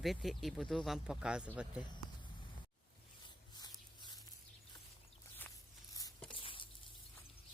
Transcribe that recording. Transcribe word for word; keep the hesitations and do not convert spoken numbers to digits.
Робити і буду вам показувати.